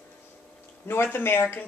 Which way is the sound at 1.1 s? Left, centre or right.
Left.